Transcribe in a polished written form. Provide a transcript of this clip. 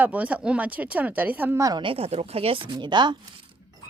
화분 57,000원짜리 3만원에 가도록 하겠습니다.